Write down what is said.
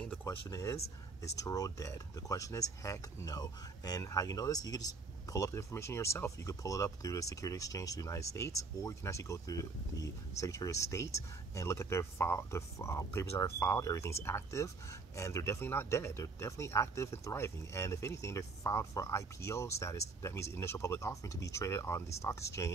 The question is, is Turo dead? The question is, heck no. And how you know this, you can just pull up the information yourself. You could pull it up through the Security Exchange to the United States, or you can actually go through the Secretary of State and look at their file, the papers that are filed. Everything's active, and they're definitely not dead. They're definitely active and thriving. And if anything, they're filed for IPO status. That means initial public offering to be traded on the stock exchange.